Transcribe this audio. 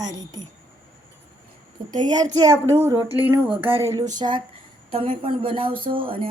આ રીતે તો તૈયાર છે આપણું રોટલીનું વઘારેલું શાક. તમે પણ બનાવશો અને.